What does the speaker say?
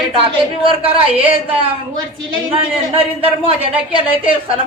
ढापे बी वर करा हे. नरेंद्र मोदीला केलंय ते.